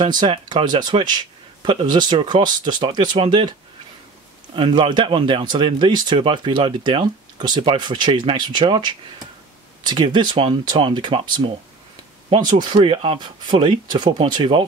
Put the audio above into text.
Senset, close that switch, put the resistor across just like this one did, and load that one down. So then these two will both be loaded down because they both achieved maximum charge, to give this one time to come up some more. Once all three are up fully to 4.2 volts,